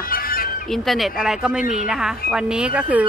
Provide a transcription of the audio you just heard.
อินเทอร์เน็ตอะไรก็ไม่มีนะคะ วันนี้ก็คือ